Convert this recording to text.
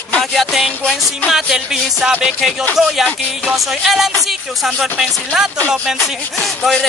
Magia tengo encima del beat, sabe que yo estoy aquí. Yo soy el MC que usando el pencilato los vencí. Estoy.